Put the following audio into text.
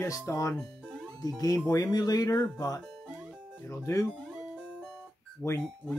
Just on the Game Boy emulator, but it'll do. When